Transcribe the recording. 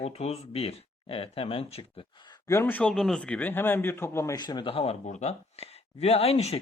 31. Evet, hemen çıktı. Görmüş olduğunuz gibi hemen bir toplama işlemi daha var burada. Ve aynı şekilde.